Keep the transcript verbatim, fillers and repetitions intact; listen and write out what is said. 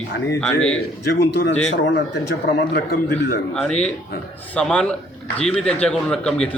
आणि जे जे गुंतवणूक जे- सर्वांना त्यांच्या प्रमाणात रक्कम दिली जावी. आणि समान जी बी त्यांच्याकडून रक्कम घेतली.